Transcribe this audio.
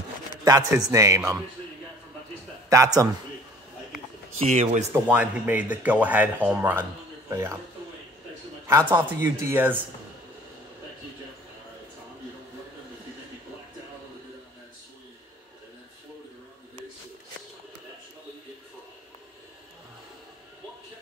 That's his name. That's him. He was the one who made the go-ahead home run. But yeah. Hats off to you, Diaz.